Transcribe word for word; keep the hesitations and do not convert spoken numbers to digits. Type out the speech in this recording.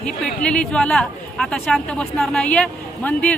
ही पेटलेली ज्वाला आता शांत बसणार नाहीये. मंदिर.